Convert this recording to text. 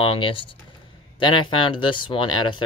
Longest. Then I found this one at a